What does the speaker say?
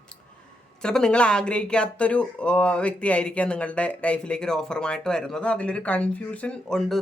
ചിലപ്പോൾ നിങ്ങൾ ആഗ്രഹിക്കാത്തൊരു വ്യക്തിയായിരിക്കാം നിങ്ങളുടെ ലൈഫിലേക്ക് ഒരു ഓഫറുമായിട്ട് വരുന്നത്. അതിലൊരു കൺഫ്യൂഷൻ ഉണ്ട്.